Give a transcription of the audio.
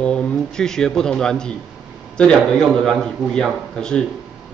我们去学不同软体，这两个用的软体不一样，可是。